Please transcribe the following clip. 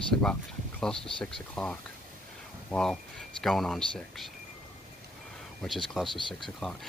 It's about close to 6 o'clock. Well, it's going on 6, which is close to 6 o'clock.